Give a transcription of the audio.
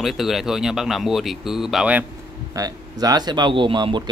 Cái từ này thôi nha, bác nào mua thì cứ báo em. Đấy, giá sẽ bao gồm một cái.